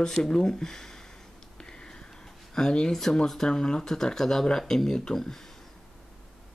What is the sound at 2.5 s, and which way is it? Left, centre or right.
Speech, centre.